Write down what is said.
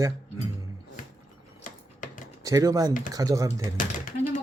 재료만 가져가면 되는데. 한잔.